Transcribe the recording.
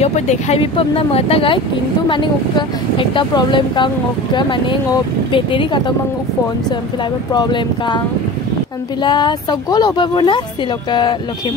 Pé dekhai bipé émna métagai, kintu mane ngokké ekta problem kang, ngokké mane ngo battery katomang ngok phone sé, émpila aipé problem kang. Émpila sogolo bona silokké Lakhimpur.